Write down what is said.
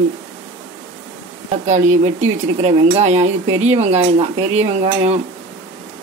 தக்காளி, வெட்டி வச்சிருக்கிற வெங்காயம், இது பெரிய வெங்காயம் தான், பெரிய வெங்காயம்.